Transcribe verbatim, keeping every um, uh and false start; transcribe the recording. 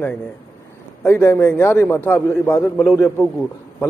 နိုင်တယ်။အဲ့ဒီတိုင်းပဲညတွေမှာထပြီးတော့အီဘာဒတ်မလုပ်တဲ့ပုဂ္ဂိုလ်မ